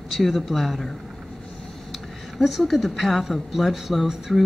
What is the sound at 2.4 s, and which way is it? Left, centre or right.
Speech, centre.